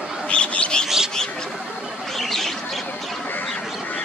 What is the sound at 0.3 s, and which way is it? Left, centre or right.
Bird, left.